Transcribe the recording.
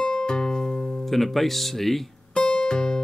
then a bass C,